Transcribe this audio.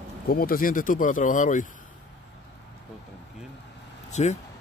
¿Cómo te sientes tú para trabajar hoy? Todo tranquilo. ¿Sí?